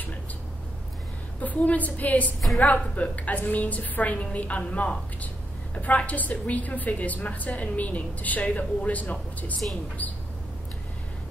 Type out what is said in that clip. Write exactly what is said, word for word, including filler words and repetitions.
Performance appears throughout the book as a means of framing the unmarked, a practice that reconfigures matter and meaning to show that all is not what it seems.